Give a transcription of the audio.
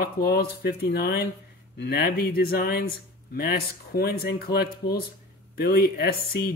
Laws 59, Nabby Designs, Mass Coins and Collectibles, Billy S.C.